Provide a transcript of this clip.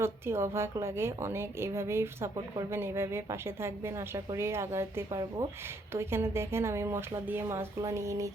সত্যি অবাক লাগে অনেক। এভাবেই সাপোর্ট করবেন, এভাবে পাশে থাকবেন, আশা করি আগাতে পারবো। তো এখানে দেখেন আমি মশলা দিয়ে মাছগুলো নিয়ে নিচ্ছি।